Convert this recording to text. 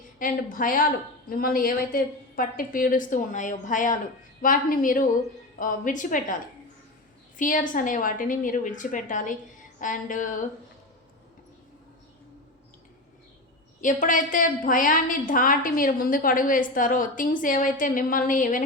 And భయాలు మిమ్మల్ని ఏవైతే పట్టి పీడిస్తూ ఉన్నాయో భయాలు, వాటిని మీరు విడిచిపెట్టాలి. ఫియర్స్ అనే వాటిని మీరు విడిచిపెట్టాలి. అండ్ ఎప్పుడైతే భయాన్ని దాటి మీరు ముందుకు అడుగు వేస్తారో, థింగ్స్ ఏవైతే మిమ్మల్ని వెనక్కి